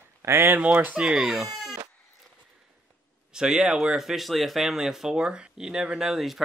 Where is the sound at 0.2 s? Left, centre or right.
Right.